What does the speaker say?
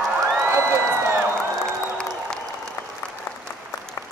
Afghanistan.